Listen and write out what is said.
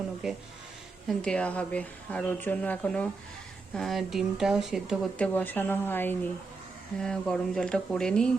ওকে দেওয়া হবে। আর ওর জন্য এখনও ডিমটাও সেদ্ধ করতে বসানো হয়নি। গরম জলটা করে নিই।